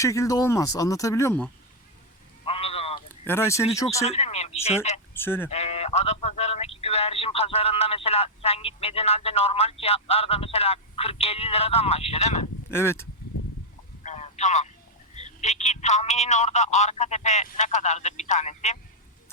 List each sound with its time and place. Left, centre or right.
0.0 s speech: centre
2.4 s a sound: centre
3.2 s speech: centre
5.1 s speech: centre
5.5 s speech: centre
12.7 s speech: centre
14.0 s a sound: centre
15.1 s a man's voice: centre